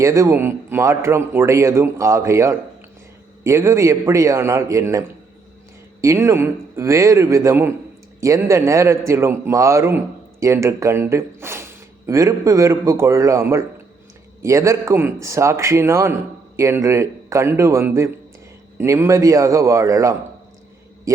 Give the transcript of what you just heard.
எதுவும் மாற்றம் உடையதும் ஆகையால் எஃது எப்படியானால் என்ன, இன்னும் வேறு விதமும் எந்த நேரத்திலும் மாறும் என்று கண்டு விருப்பு வெறுப்பு கொள்ளாமல் எதற்கும் சாட்சி நான் என்று கண்டு வந்து நிம்மதியாக வாழலாம்.